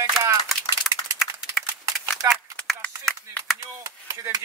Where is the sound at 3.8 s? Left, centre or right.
Right.